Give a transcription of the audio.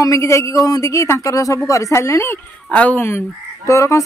ମମିକି ଯାଇକି କହୁଛନ୍ତି କି ତାଙ୍କର ସବୁ କରିସାରିଲେଣି, ଆଉ ତୋର କ'ଣ?